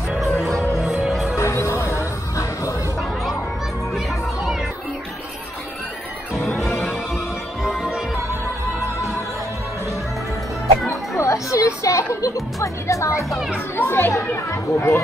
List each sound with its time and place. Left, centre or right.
0.2 s music: centre
1.3 s music: left
6.3 s music: centre
10.9 s music: left
13.7 s chatter: left